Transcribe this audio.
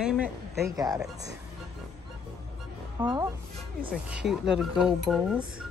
Name it, they got it. Oh, these are cute little gold bowls.